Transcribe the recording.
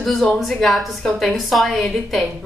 Dos 11 gatos que eu tenho, só ele tem.